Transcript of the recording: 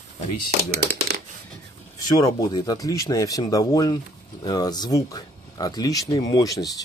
ресиверы. Все работает отлично, я всем доволен. Звук отличный, мощность.